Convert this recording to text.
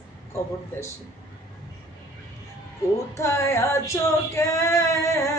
কবর দেশে। কোথায় আছো কে?